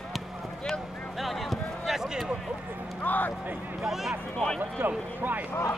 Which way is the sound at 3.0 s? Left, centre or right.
Left.